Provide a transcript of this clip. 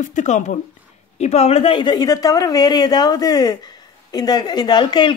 Fifth compound. இப்போ அவ்வளோதான். இதை தவிர வேறு ஏதாவது இந்த அல்கைல்.